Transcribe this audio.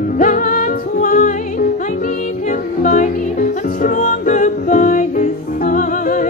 That's why I need him by me. I'm stronger by his side.